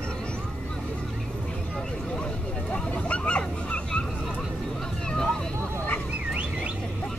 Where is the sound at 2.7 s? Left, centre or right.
Left.